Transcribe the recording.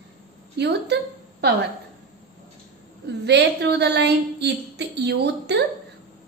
Youth power. Way through the line, ith, youth.